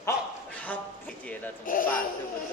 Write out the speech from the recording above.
好，好，解了怎么办？对不对？